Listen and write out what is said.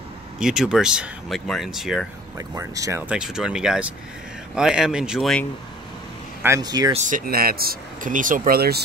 YouTubers, Mike Martins here, Mike Martins channel. Thanks for joining me, guys. I am enjoying, I'm here sitting at Commisso Brothers.